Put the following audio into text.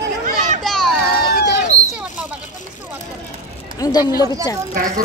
दमलं बिचार.